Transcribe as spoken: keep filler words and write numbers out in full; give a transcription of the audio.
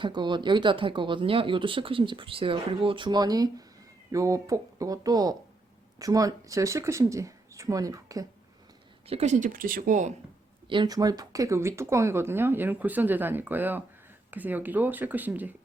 탈 거거 여기다 탈 거거든요. 이것도 실크심지 붙이세요. 그리고 주머니 요 폭 요것도 주머니 제 실크심지 주머니 포켓 실크심지 붙이시고, 얘는 주머니 포켓 그 윗뚜껑이거든요. 얘는 골선 재단일 거예요. 그래서 여기도 실크심지.